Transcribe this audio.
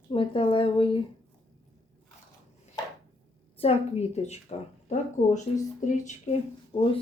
Металевої. Ця квіточка також із стрічки. Ось.